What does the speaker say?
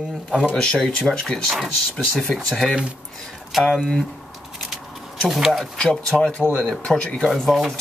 I'm not going to show you too much because it's specific to him. Talking about a job title and a project he got involved.